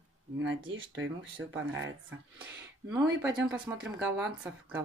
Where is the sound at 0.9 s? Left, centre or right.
Right.